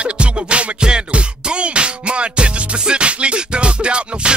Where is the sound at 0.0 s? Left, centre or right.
Right.